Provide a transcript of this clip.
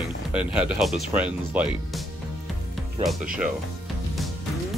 And had to help his friends like throughout the show.